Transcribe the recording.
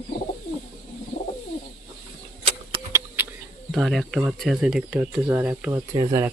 তো আর একটা বাচ্চা আছে দেখতে পাচ্ছ, আর একটা বাচ্চা আছে, আর।